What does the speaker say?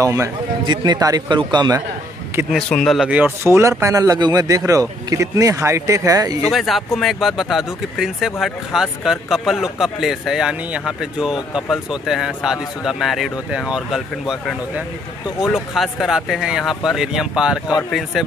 मैं जितनी तारीफ करूँ कम है, कितनी सुंदर लग रही है। और सोलर पैनल लगे हुए हैं, देख रहे हो कि कितनी हाईटेक है। तो गाइस आपको मैं एक बात बता दूं कि प्रिंसेप घाट खासकर कपल लोग का प्लेस है, यानी यहाँ पे जो कपल्स होते हैं, शादीशुदा मैरिड होते हैं और गर्लफ्रेंड बॉयफ्रेंड होते हैं, तो वो लोग खास कर आते हैं यहाँ पर मिलेनियम पार्क और प्रिंसेप।